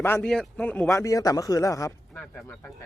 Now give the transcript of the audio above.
บ้านพี่ต้องหมู่บ้านพี่ตั้งแต่เมื่อคืนแล้วเหรอครับ น่าจะมาตั้งแต่